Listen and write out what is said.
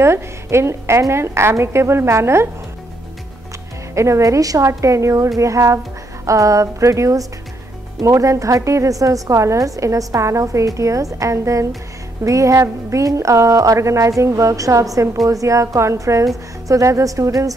In an amicable manner. In a very short tenure, we have produced more than 30 research scholars in a span of 8 years, and then we have been organizing workshops, symposia, conference, so that the students